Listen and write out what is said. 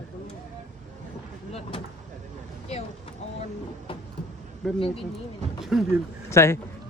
เลิศ เกลออน แบบนี้ เครื่องบินนี้ เครื่องบิน ใช่